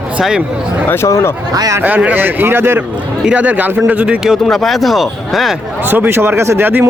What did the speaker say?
সাইম, শোনো, ইরাদের গার্লফ্রেন্ডের যদি কেউ তোমরা পায় থাকো, হ্যাঁ, ছবি সবার কাছে দেয়া দিমু।